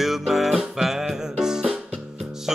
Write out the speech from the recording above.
Build my fires.